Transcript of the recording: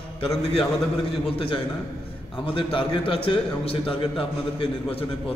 কারণ দেখি আলাদা করে কিছু বলতে চাই না। আমাদের টার্গেট আছে এবং সেই টার্গেটটা আপনাদেরকে নির্বাচনের পর।